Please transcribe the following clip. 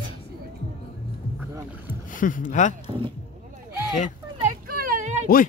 ¿Ah? ¿Qué? Una cola de Uy.